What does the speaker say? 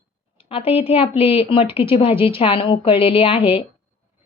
आता इथे आपली मटकीची भाजी छान उकळलेली आहे.